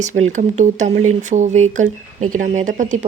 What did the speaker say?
Welcome to Tamil Info Vehicle. இன்றைக்கி நம்ம எதை பற்றி